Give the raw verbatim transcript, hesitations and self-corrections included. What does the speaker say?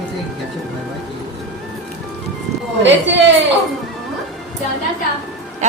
গেছে ভয় ভয়। করেছে। টাটা।